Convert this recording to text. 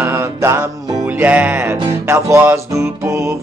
Da mulher, é a voz do povo.